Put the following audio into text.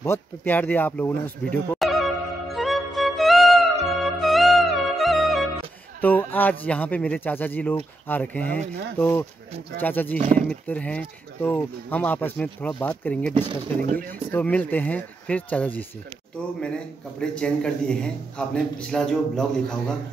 बहुत प्यार दिया आप लोगों ने उस वीडियो को। तो आज यहाँ पे मेरे चाचा जी लोग आ रखे हैं, तो चाचा जी हैं, मित्र हैं, तो हम आपस में थोड़ा बात करेंगे, डिस्कस करेंगे। तो मिलते हैं फिर चाचा जी से। तो मैंने कपड़े चेंज कर दिए हैं, आपने पिछला जो ब्लॉग देखा होगा।